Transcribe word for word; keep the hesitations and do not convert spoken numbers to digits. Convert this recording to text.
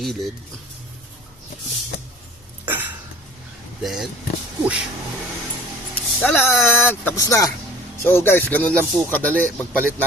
Gilid. Then, push. Talan! Tapos na. So guys, ganun lang po kadali magpalit na.